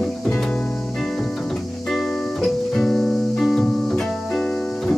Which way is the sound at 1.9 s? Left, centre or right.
Centre.